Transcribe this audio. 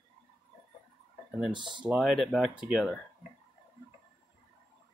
And then slide it back together.